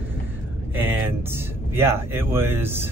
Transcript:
And yeah, it was